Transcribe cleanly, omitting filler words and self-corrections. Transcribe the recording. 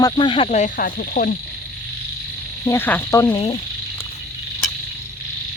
มากๆเลยค่ะทุกคน เนี่ยค่ะ ต้นนี้